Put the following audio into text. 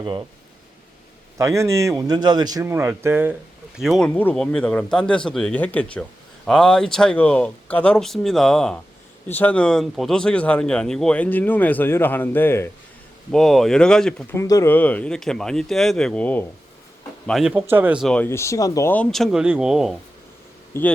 작업. 당연히 운전자들 질문할 때 비용을 물어봅니다. 그럼 딴 데서도 얘기했겠죠. 아, 이 차 이거 까다롭습니다. 이 차는 보조석에서 하는 게 아니고 엔진룸에서 열어 하는데 뭐 여러 가지 부품들을 이렇게 많이 떼야 되고 많이 복잡해서 이게 시간도 엄청 걸리고 이게.